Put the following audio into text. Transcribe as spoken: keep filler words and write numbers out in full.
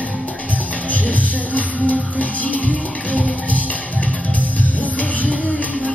Przyszedł smutek dziwny gość, rozłożyli.